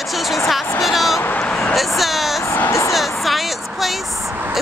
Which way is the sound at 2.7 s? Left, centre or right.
Left.